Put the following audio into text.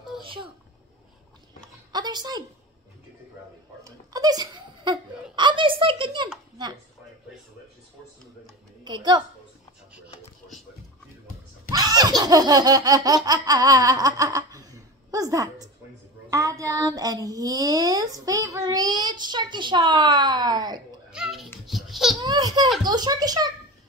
Show. Other side. Other side. Other side, ganyan. Na. Okay, go. Who's that? Adam and his favorite Sharky Shark. Go Sharky Shark.